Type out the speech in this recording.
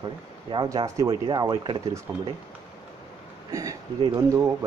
ನೋಡಿ, ಯಾವ ಜಾಸ್ತಿ ವೈಟ್ ಇದೆ ಆ ವೈಟ್ ಕಡೆ ತಿರುಗಿಸ್ಕೊಂಬಿಡಿ. ಈಗ ಇದೊಂದು.